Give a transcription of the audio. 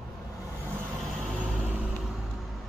(no speech)